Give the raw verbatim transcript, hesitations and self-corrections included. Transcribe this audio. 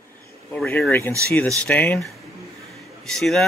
Over here you can see the stain. You see that?